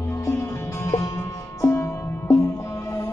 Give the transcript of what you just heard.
(no speech)